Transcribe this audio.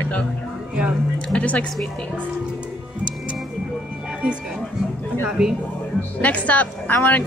Though. Yeah. I just like sweet things. He's good. I'm happy. Next up, I want to